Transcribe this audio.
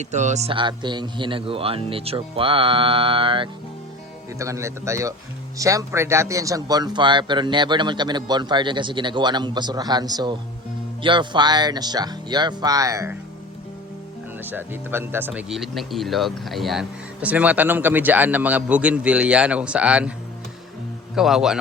Dito sa ating Hinaguan Nature Park. Dito nga nila tayo. Siyempre, dati yan siyang bonfire, pero never naman kami nag-bonfire dyan kasi ginagawa ng basurahan. So, your fire na siya. Your fire. Ano na siya? Dito banda sa may gilid ng ilog. Ayan. Tapos may mga tanom kami dyan ng mga bougainvillea na kung saan kawawa.